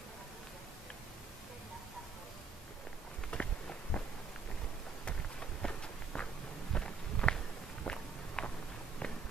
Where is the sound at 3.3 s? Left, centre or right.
Left.